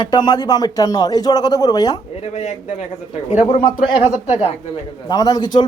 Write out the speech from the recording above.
একটা মাদি, বামেরটা নর। এই জোড়া কত পড়বে ভাইয়া? এটা ভাই একদম 1000 টাকা। এটা পড়বে মাত্র 1000 টাকা। একদম 1000। দামাদামি কি চলবে?